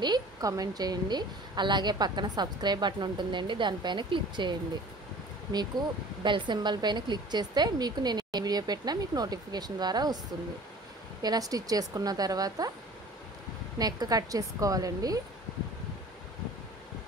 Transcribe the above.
Comment చేయండి. అలాగే పక్కన సబ్స్క్రైబ్ బటన్ ఉంటుందండి, దానిపైన క్లిక్ చేయండి. మీకు బెల్ సింబల్ పైన క్లిక్ చేస్తే మీకు నేను ఏ వీడియో పెట్టినా మీకు నోటిఫికేషన్ ద్వారా వస్తుంది. ఇలా స్టిచ్ చేసుకున్న తర్వాత నెక్ కట్ చేసుకోవాలండి.